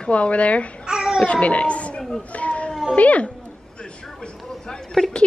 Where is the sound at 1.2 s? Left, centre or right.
Left.